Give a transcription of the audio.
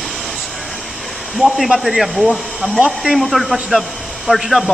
A moto tem bateria boa, a moto tem motor de partida bom.